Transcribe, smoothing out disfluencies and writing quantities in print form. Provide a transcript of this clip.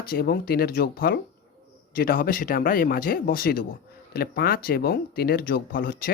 এবং 3-এর যোগফল যেটা হবে সেটা আমরা এর মাঝে বসিয়ে দেবো। তাহলে 5 এবং 3-এর যোগফল হচ্ছে।